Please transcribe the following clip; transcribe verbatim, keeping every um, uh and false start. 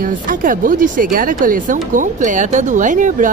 Acabou de chegar a coleção completa do Warner Bros.